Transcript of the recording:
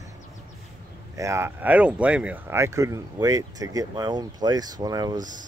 Yeah, I don't blame you. I couldn't wait to get my own place when I was